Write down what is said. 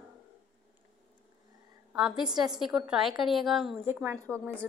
आप भी इस रेसिपी को ट्राई करिएगा और मुझे कमेंट्स बॉक्स में।